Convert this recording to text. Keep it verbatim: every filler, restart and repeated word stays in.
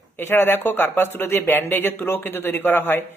এছাড়া দেখো, কার্পাস তুলো দিয়ে ব্যান্ডেজের তুলোও কিন্তু তৈরি করা হয়।